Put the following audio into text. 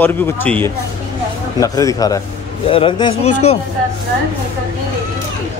और भी कुछ चाहिए, नखरे दिखा रहा है। रख दें इसको।